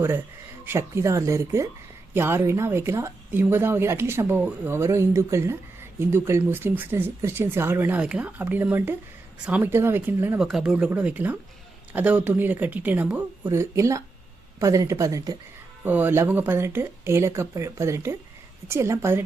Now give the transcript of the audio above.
ஒரு சக்தி தான் அதில் இருக்குது. யார் வேணால் வைக்கலாம், இவங்க தான் வைக்கலாம். அட்லீஸ்ட் நம்ம வெறும் இந்துக்கள்னு இந்துக்கள், முஸ்லீம், கிறிஸ்டியன்ஸ் யார் வேணால் வைக்கலாம். அப்படி நம்ம வந்துட்டு சாமிக்கிட்ட தான் வைக்கணும்ல, நம்ம கபோர்டில் கூட வைக்கலாம். அதை ஒரு துணியில் கட்டிட்டு நம்ம ஒரு எல்லாம் 18 18, லவங்கம் 18, ஏலக்காய் 18 வச்சு எல்லாம் 18.